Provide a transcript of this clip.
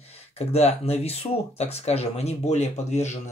Когда на весу, так скажем, они более подвержены.